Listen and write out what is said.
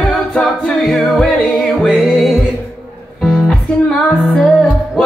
Talk to you anyway. Asking myself.